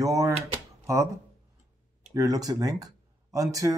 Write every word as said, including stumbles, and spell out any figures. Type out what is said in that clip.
Your hub, your Looxid Link, onto